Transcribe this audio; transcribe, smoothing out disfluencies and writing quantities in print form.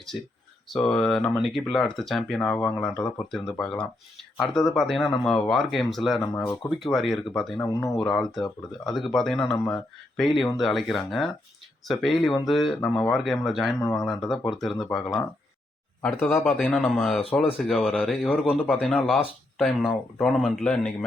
So நம்ம நிக்கி பில்லா அடுத்த champion ஆவாங்களான்றதை பொறுத்து இருந்து பார்க்கலாம். அடுத்தது பார்த்தீங்கன்னா நம்ம வார் கேம்ஸில் நம்ம குபிக்கு வாரியருக்கு பார்த்தீங்கன்னா இன்னும் ஒரு ஆள் தேவைப்படுது. அதுக்கு பார்த்தீங்கன்னா நம்ம பெய்லி வந்து அழைக்கிறாங்க. ஸோ பெய்லி வந்து நம்ம வார் கேமில் ஜாயின் பண்ணுவாங்களான்றதை பொறுத்து இருந்து பார்க்கலாம். அடுத்ததாக பார்த்தீங்கன்னா நம்ம சோலசிகா வராரு. இவருக்கு வந்து பார்த்தீங்கன்னா லாஸ்ட் டைம் நான் டோர்னமெண்ட்டில் இன்றைக்கி.